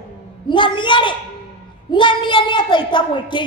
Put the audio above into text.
Ng'ania rĩ, ng'ania nĩ ata itamwĩkĩire.